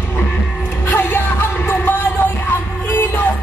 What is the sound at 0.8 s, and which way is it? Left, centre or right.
Music, left.